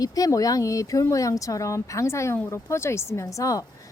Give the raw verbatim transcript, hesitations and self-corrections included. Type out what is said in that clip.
잎의 모양이 별 모양처럼 방사형으로 퍼져 있으면서